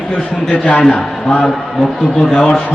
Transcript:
কেউ শুনতে চায় না বা বক্তব্য দেওয়ার।